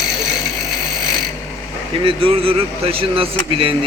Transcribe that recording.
Şimdi durdurup taşın nasıl bilendiğini